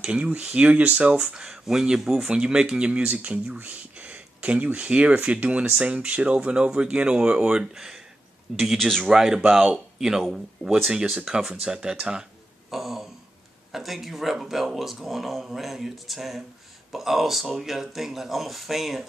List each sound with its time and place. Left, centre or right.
0.0 s speech: right
3.5 s a sound: right
4.7 s speech: centre
8.5 s speech: centre
9.0 s speech: centre
12.7 s a sound: centre
13.7 s speech: centre